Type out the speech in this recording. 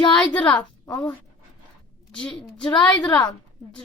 Caydıran. Ama Caydıran.